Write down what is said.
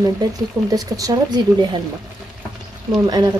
من بانت لكم بدات كتشرب زيدوا ليها الماء. المهم أنا.